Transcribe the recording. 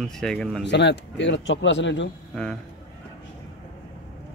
Siaigen mande. Sana, ekta chokra ase na etu?